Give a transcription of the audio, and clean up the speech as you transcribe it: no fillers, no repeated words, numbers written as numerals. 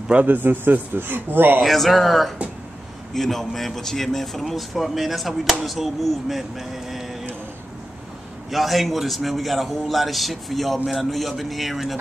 Brothers and sisters. Right. Yes, sir. You know, man. But yeah, man, for the most part, man, that's how we doing this whole movement, man. You know, y'all hang with us, man. We got a whole lot of shit for y'all, man. I know y'all been hearing.